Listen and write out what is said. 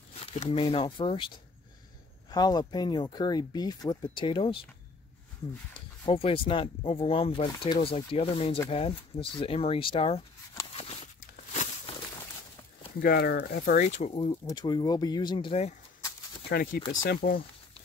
Get the main out first. Jalapeno curry beef with potatoes. Hopefully it's not overwhelmed by the potatoes like the other mains I've had. This is an Imirie Star. We've got our FRH, which we will be using today. Trying to keep it simple.